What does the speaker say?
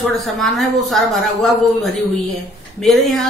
छोटा सामान है वो सारा भरा हुआ, वो भी भरी हुई है। मेरे यहाँ।